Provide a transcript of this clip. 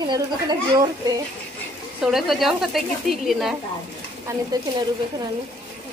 ᱟᱹᱨᱩᱵᱮ ᱠᱟᱱᱟ ᱡᱳᱨ ᱛᱮ᱾ ᱥᱚᱲᱮ ᱠᱚ ᱡᱚᱢ ᱠᱟᱛᱮ ᱜᱤᱛᱤᱡ ᱞᱮᱱᱟᱭ᱾ ᱟᱨ ᱱᱤᱛᱚᱜ ᱠᱤᱱ ᱟᱹᱨᱩᱵᱮ ᱠᱟᱱᱟ ᱩᱱᱤ᱾